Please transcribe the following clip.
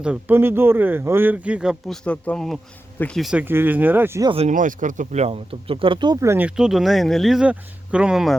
Помідори, огірки, капуста, там такі всякі різні речі. Я займаюся картоплями. Тобто картопля, ніхто до неї не лізе, крім мене.